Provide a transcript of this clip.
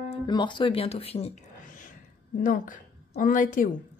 Le morceau est bientôt fini. Donc, on en était où?